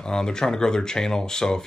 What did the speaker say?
They're trying to grow their channel, so if